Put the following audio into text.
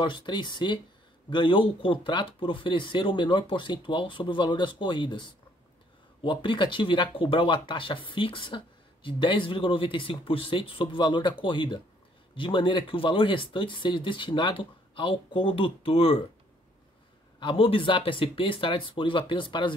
3C ganhou o contrato por oferecer um menor percentual sobre o valor das corridas. O aplicativo irá cobrar uma taxa fixa de 10,95% sobre o valor da corrida, de maneira que o valor restante seja destinado ao condutor. A Mobizap SP estará disponível apenas para as